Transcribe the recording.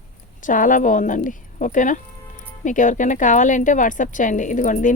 చాలా బాగుందండి. ఓకేనా? మీకు ఎవరికైనా కావాలి అంటే వాట్సాప్ చేయండి. ఇదిగోండి. దీని.